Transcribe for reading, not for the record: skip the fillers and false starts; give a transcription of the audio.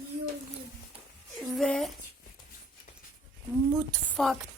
Ve mutfak.